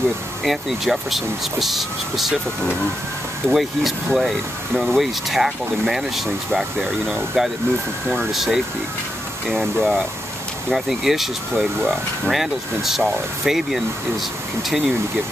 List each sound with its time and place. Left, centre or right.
0.4 s speech: centre
3.4 s speech: centre